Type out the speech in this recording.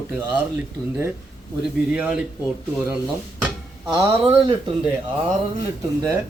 6 ലിറ്ററിന്റെ ഒരു ബിരിയാണി പോട്ട് ഒരെണ്ണം, 6.5 ലിറ്ററിന്റെ.